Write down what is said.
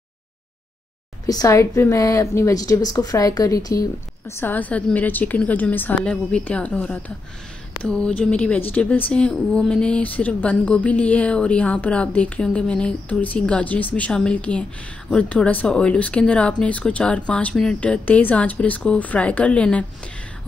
फिर साइड पे मैं अपनी वेजिटेबल्स को फ्राई कर रही थी, साथ साथ मेरा चिकन का जो मसाला है वो भी तैयार हो रहा था। तो जो मेरी वेजिटेबल्स हैं वो मैंने सिर्फ बंद गोभी ली है और यहाँ पर आप देख रहे होंगे मैंने थोड़ी सी गाजरें इसमें शामिल की हैं और थोड़ा सा ऑयल। उसके अंदर आपने इसको 4-5 मिनट तेज़ आंच पर इसको फ्राई कर लेना है।